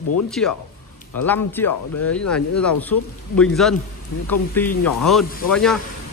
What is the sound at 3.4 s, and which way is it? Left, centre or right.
Speech, centre.